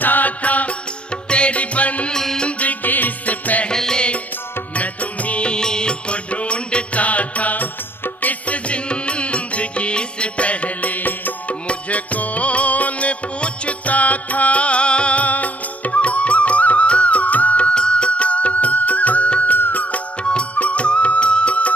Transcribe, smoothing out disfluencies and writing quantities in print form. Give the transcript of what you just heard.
था तेरी बंदगी से पहले, मैं तुम्ही को ढूंढता था इस जिंदगी से पहले। मुझे कौन पूछता था।